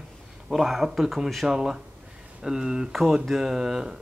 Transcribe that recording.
وراح أحط لكم ان شاء الله الكود.